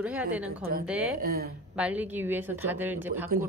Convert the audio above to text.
해야 되는 건데 말리기 위해서 다들 이제 밖으로.